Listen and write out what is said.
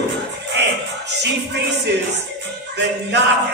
And she faces the knockout.